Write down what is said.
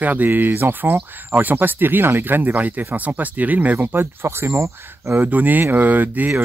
Faire des enfants. Alors ils sont pas stériles, hein, les graines des variétés F1 sont pas stériles, mais elles vont pas forcément donner des